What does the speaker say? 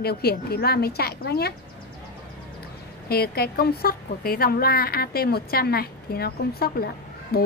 Điều khiển thì loa mới chạy các bác nhé. Thì cái công suất của cái dòng loa AT100 này thì nó công suất là.